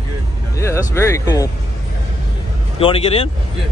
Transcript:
Yeah, that's very cool. You want to get in? Yeah.